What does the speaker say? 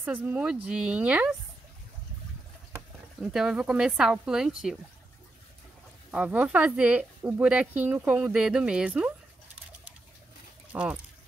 Essas mudinhas. Então, eu vou começar o plantio. Ó, vou fazer o buraquinho com o dedo mesmo. Ó.